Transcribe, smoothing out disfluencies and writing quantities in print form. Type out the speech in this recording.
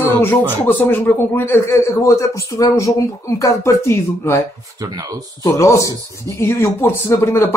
Um jogo, desculpa, só mesmo para concluir, acabou até por se tornar um jogo um bocado partido, não é? Tornou-se. Tornou-se. E o Porto, se na primeira